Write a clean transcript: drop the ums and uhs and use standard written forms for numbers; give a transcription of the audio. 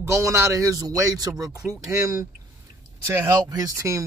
Going out of his way to recruit him to help his team.